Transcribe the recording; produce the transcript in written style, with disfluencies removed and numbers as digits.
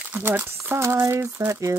What size that is.